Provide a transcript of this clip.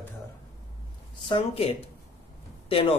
સંકેત તેનો.